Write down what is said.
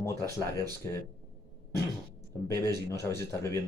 Otras lagers que bebes y no sabes si estás bebiendo.